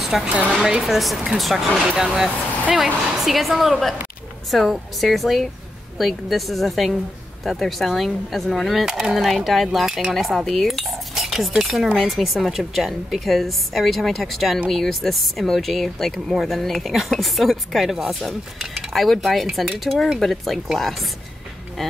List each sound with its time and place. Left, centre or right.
0.2 s speech: right
0.8 s cutlery: centre
2.0 s speech: centre
2.8 s cutlery: centre
8.8 s cutlery: centre